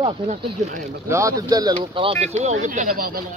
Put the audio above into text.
لا تتدلل والقرار بسويه وقلت لك.